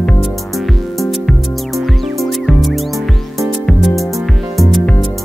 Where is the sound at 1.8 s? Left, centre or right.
Centre.